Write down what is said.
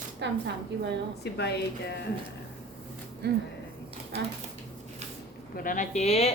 ต่ำสามกี่ใบแล้ว 10 ใบเองจ้ะ อ่ะ เปิดแล้วนะเจ๊